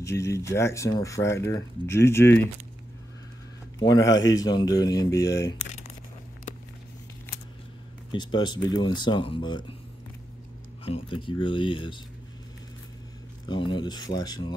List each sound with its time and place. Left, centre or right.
0.0 s speech: centre
3.8 s speech: centre
8.1 s speech: centre
10.9 s speech: left
13.5 s speech: centre